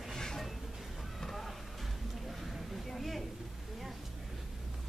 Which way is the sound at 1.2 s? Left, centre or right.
Centre.